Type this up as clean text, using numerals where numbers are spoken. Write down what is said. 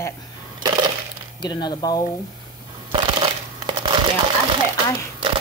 Get another bowl. Now I